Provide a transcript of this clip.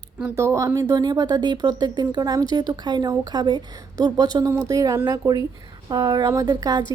তো আমি ধনিয়া পাতা দিই প্রত্যেক দিন, কারণ আমি যেহেতু খাই না, ও খাবে, তো ওর পছন্দ মতোই রান্না করি। আর আমাদের কাজ।